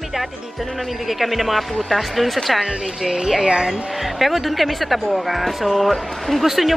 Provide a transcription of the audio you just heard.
Dati dito nung namimigay kami ng mga prutas dun sa channel ni Jay, ayan. Pero dun kami sa Tabora. So, kung gusto nyo